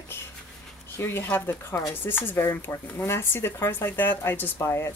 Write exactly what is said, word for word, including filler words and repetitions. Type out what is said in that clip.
Here you have the cards. This is very important. When I see the cards like that, I just buy it.